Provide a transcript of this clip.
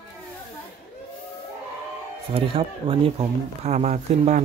สวัสดีครับ วันนี้ผมพามาขึ้นบ้าน